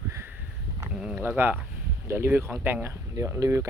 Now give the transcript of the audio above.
แล้วก็เดี๋ยวรีวิวของแต่งนะเดี๋ยวรีวิว